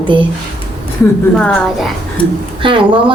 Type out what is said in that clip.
ติ บ่จ้ะ ห้างบ่ม